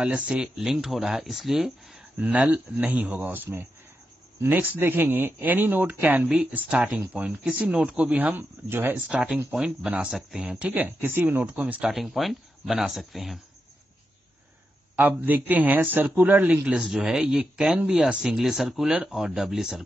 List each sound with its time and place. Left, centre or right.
0.0 s speech: centre
2.1 s speech: right
6.2 s speech: right
8.6 s speech: right
9.1 s speech: right
10.7 s speech: right
11.4 s speech: right
11.9 s speech: centre
15.0 s speech: right
16.8 s speech: centre